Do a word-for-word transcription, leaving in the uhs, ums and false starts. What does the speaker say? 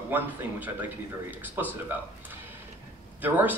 One thing which I'd like to be very explicit about. There are